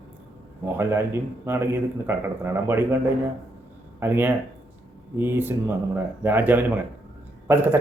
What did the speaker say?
മോഹൻലാലിന്റെയും നാടകീയത കടത്തനാടൻ പാടി കണ്ടു കഴിഞ്ഞാൽ, അല്ലെങ്കിൽ ഈ സിനിമ നമ്മുടെ രാജാവിന്റെ മകൻ പതുക്കെ.